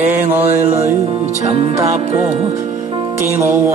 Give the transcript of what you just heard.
愛侶曾踏過，記我。